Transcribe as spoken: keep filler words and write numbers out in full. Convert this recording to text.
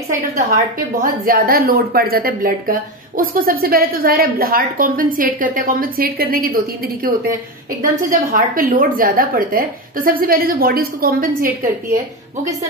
Side of the heart पे बहुत ज्यादा लोड पड़ जाता है ब्लड का। उसको सबसे पहले तो जाहिर है हार्ट कॉम्पेंसेट करता है। कॉम्पेंसेट करने के दो तीन तरीके होते हैं। एकदम से जब हार्ट पे लोड ज्यादा पड़ता है तो सबसे पहले जो बॉडी उसको कॉम्पेंसेट करती है वो किस तरह।